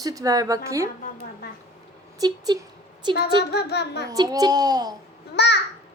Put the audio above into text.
Süt ver bakayım. Cik cik cik cik cik cik. Ba.